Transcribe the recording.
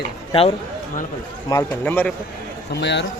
ఎవరు? మాలపల్లి. మాలపల్లి. నెంబర్ చెప్పు. 96.